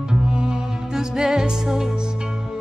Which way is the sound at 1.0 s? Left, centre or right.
Centre.